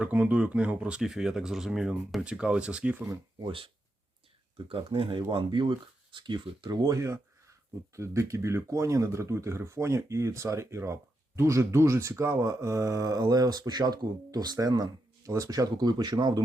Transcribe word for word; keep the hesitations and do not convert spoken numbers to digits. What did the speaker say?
Рекомендую книгу про скіфів, я так зрозумів, він цікавиться скіфами. Ось така книга Іван Білик, "Скіфи. Трилогія". Тут "Дикі білі коні", "Не дратуйте грифонів" і "Цар і раб". Дуже-дуже цікава, е, але спочатку товстенна. Але спочатку, коли починав, думав,